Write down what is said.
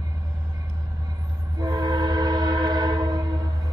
(no speech)